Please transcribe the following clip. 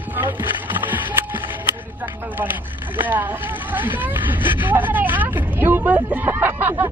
Distracted by the bunny. Yeah. The one that I asked. You missed.